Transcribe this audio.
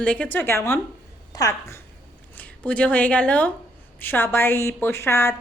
দেখেছো কেমন? থাক, পুজো হয়ে গেল, সবাই প্রসাদ।